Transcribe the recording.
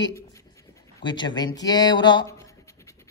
Qui c'è 20 euro.